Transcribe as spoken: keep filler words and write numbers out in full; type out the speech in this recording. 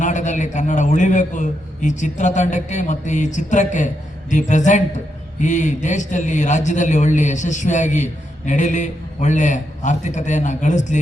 ಕರ್ನಾಟಕದಲ್ಲಿ ಕನ್ನಡ ಉಳಿಬೇಕು. ಈ ಚಿತ್ರತಂಡಕ್ಕೆ ಮತ್ತು ಈ ಚಿತ್ರಕ್ಕೆ the present ಈ ದೇಶದಲ್ಲಿ, ಈ ರಾಜ್ಯದಲ್ಲಿ ಒಳ್ಳೆ ಯಶಸ್ವಿಯಾಗಿ ನಡೀಲಿ, ಒಳ್ಳೆ ಆರ್ಥಿಕತೆಯನ್ನು ಗಳಿಸಲಿ.